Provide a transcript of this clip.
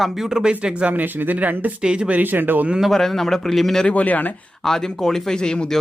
Computer based examination, ഇതിന് രണ്ട് stage പരീക്ഷയുണ്ട്. ഒന്നെന്ന് പറയുന്നത് നമ്മുടെ പ്രിലിമിനറി പോലെയാണ്, ആദ്യം ക്വാളിഫൈ ചെയ്യും.